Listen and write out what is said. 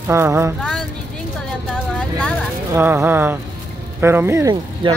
Ajá. No, ni 5 le han dado a él nada. Ajá. Pero miren, ya.